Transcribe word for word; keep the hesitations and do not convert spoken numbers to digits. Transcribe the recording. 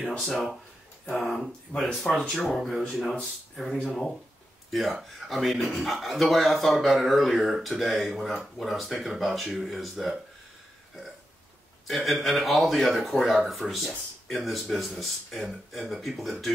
You know, so, um, but as far as the cheer world goes, you know, it's everything's on hold. Yeah, I mean, I, the way I thought about it earlier today when I when I was thinking about you is that, and, and, and all the other choreographers Yes. in this business and, and the people that do.